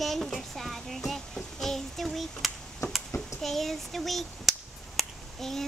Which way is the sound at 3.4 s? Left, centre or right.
Centre.